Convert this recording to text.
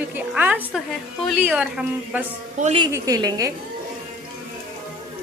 क्योंकि आज तो है होली और हम बस होली ही खेलेंगे।